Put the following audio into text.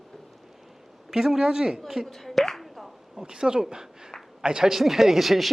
비스무리하지? 나 이거 잘 친다. 키스가 좀, 아니 잘 치는 게 아니라 이게 제일 쉬워.